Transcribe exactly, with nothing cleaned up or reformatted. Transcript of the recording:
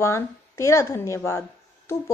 भगवान तेरा धन्यवाद, तू।